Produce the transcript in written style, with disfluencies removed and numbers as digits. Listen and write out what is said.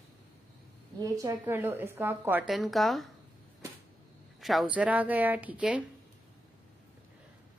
ये चेक कर लो, इसका कॉटन का ट्राउज़र आ गया, ठीक है।